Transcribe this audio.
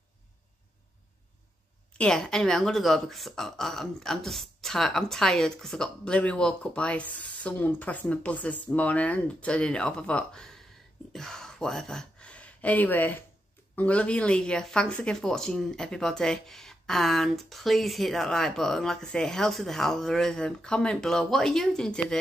Yeah, anyway, I'm going to go because I'm just tired. I'm tired because I got blurry woke up by someone pressing the buzz this morning and turning it off. I thought, whatever. Anyway, I'm going to love you and leave you. Thanks again for watching, everybody. And please hit that like button. Like I say, it helps with the algorithm. Comment below. What are you doing today?